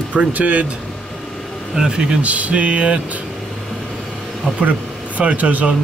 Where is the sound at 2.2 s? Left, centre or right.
Right.